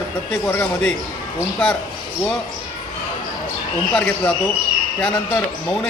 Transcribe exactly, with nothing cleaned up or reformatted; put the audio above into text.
प्रत्येक वर्गामध्ये ओंकार व ओंकार घेतला जातो. त्यानंतर मौन.